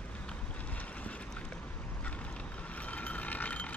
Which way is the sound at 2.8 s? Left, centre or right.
Left.